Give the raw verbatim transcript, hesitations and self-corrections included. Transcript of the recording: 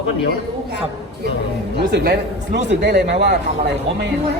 ก็เหนียว ครับ รู้สึกได้รู้สึกได้เลยไหมว่าทำอะไรเขาไม่